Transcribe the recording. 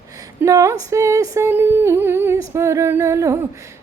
నా శ్వాస నీ స్మరణలో.